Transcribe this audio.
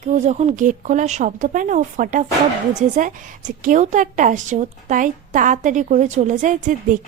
কেউ যখন গেট খোলার শব্দ পায় না, ও ফটাফট বুঝে যায় যে কেউ তো একটা আসছে। ও তাই তাড়াতাড়ি করে চলে যায় যে।